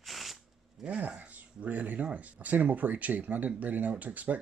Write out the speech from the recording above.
Yeah, it's really nice. I've seen them all pretty cheap and I didn't really know what to expect.